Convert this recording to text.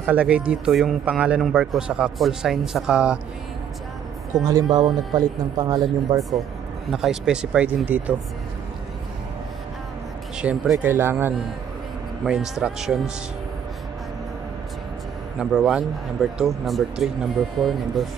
Nakalagay dito yung pangalan ng barko, saka call sign, saka kung halimbawang nagpalit ng pangalan yung barko, naka-specify din dito. Siyempre, kailangan may instructions. Number 1, number 2, number 3, number 4, number